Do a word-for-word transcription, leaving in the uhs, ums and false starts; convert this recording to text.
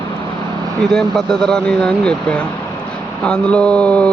ఇదేం పద్ధతిరా నీది అని చెప్పా. అందులో.